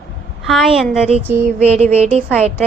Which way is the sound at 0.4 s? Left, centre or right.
Centre.